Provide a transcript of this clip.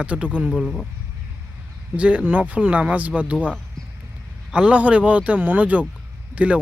এতটুকুন বলবো যে নফল নামাজ বা দোয়া, আল্লাহর ইবাদতে মনোযোগ দিলে।